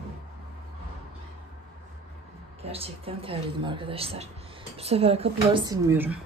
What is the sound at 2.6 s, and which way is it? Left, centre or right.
Speech, centre.